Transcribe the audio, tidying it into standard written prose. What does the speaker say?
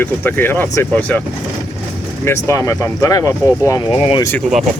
Тут такий град сипався. Містами там дерева пообламувало, вони всі туди.